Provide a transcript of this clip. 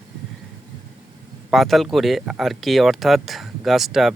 পাতাল করে আর কি, অর্থাৎ গাছটা।